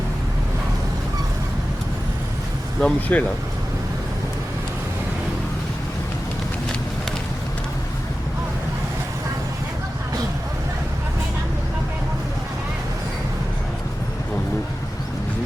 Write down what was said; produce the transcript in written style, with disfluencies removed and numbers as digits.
Lan bu şey lan.